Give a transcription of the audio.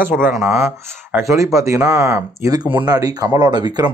என்ன சொல்கிறாங்கன்னா, ஆக்சுவலி பார்த்தீங்கன்னா இதுக்கு முன்னாடி கமலோட விக்ரம்.